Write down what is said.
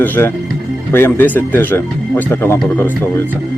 ТЖ, ПМ10 ТЖ. Ось така лампа використовується.